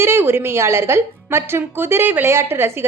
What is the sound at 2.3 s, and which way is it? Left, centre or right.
Speech, right.